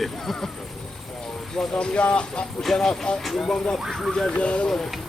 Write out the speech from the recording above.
Bak amca bu sene kurbanda 60 milyar zararı var.